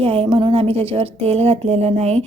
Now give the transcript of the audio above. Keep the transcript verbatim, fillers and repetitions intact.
आहे म्हणून आम्ही त्याच्यावर तेल घातलेलं नाही.